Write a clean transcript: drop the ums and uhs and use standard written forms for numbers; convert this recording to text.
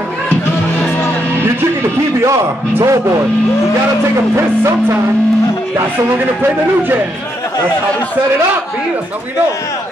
You're drinking the PBR, tall boy. You gotta take a piss sometime. That's when we're gonna play the new jam. That's how we set it up, B. That's how we know.